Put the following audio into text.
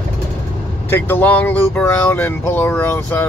Take the long loop around and pull over on the side